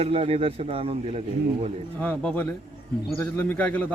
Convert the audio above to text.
निदर्शन आणून दिलं ते बबल. हां, बबल आहे. मग त्याच्यातलं मी काय केलं?